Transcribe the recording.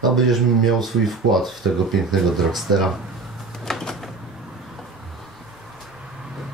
A będziesz miał swój wkład w tego pięknego dragstera.